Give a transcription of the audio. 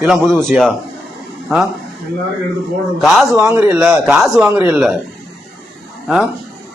இதெல்லாம் புது ஊசியா? ஆ? எல்லாரும் எடுத்து போடுறோம். காசு வாங்குறீல்ல, காசு வாங்குறீல்ல? ஆ?